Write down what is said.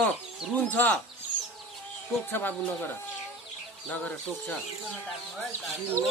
रुन्छ, टोक्छ बाबु, नगर नगर, टोक्छ।